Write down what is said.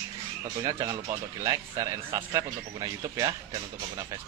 Tentunya jangan lupa untuk di like, share, and subscribe untuk pengguna YouTube ya. Dan untuk pengguna Facebook.